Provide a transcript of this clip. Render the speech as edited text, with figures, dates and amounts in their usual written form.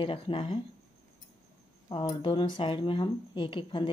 रखना है और दोनों साइड में हम एक एक फंदे।